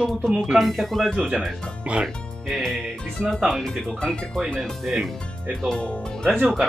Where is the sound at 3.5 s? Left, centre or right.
Centre.